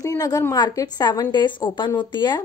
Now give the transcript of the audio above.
Nagar market 7 days open होती है।